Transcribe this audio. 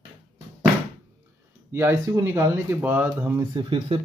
ये आईसी को निकालने के बाद हम इसे फिर से